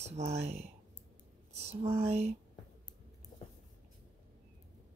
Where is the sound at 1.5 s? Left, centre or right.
Right.